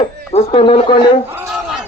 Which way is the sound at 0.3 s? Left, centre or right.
Left.